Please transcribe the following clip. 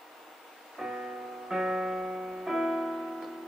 (no speech)